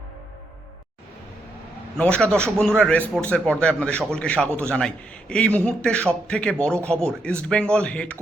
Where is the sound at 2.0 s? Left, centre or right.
Left.